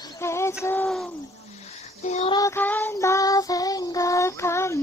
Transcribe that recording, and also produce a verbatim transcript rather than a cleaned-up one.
대충 들어간다 생각한.